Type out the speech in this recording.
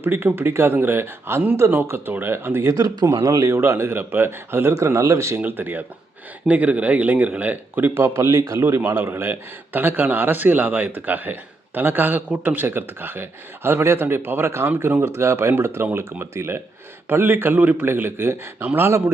பிடிக்கும் பிடிக்காதுங்கிற அந்த நோக்கத்தோட, அந்த எதிர்ப்பு மனநிலையோடு அணுகிறப்ப அதில் இருக்கிற நல்ல விஷயங்கள் தெரியாது. இன்றைக்கி இருக்கிற இளைஞர்களை, குறிப்பாக பள்ளி கல்லூரி மாணவர்களை தனக்கான அரசியல் ஆதாயத்துக்காக, தனக்காக கூட்டம் சேர்க்கறதுக்காக, அது வழியாக தன்னுடைய பவரை காமிக்கணுங்கிறதுக்காக பயன்படுத்துகிறவங்களுக்கு மத்தியில் பள்ளி கல்லூரி பிள்ளைகளுக்கு நம்மளால்.